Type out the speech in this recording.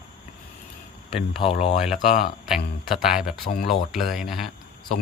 เป็นเพลาลอยแล้วก็แต่งสไตล์แบบทรงโหลดเลยนะฮะทรง